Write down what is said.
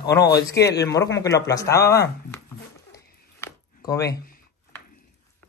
O no, es que el morro como que lo aplastaba, va. ¿Cómo ve?